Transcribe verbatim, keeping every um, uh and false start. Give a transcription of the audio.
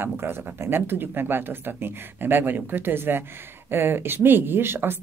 Számukra, azokat meg nem tudjuk megváltoztatni, mert meg vagyunk kötözve, és mégis azt